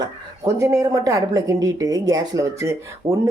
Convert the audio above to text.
கொஞ்ச நேரம் மட்டும் அடுப்பில் கிண்டிட்டு கேஸில் வச்சு ஒன்று.